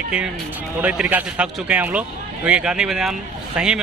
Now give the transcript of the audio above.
लेकिन थोड़े तरीका से थक चुके हैं हम लोग, क्योंकि गांधी मैदान सही में।